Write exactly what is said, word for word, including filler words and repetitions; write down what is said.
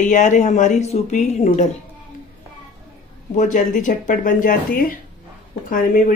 तैयार है हमारी सूपी नूडल। बहुत जल्दी झटपट बन जाती है, वो खाने में।